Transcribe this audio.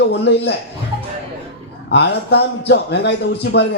ஒண்ணும் இல்லை, அழத்தான் மிச்சம். வெங்காயத்தை உரிச்சு பாருங்க.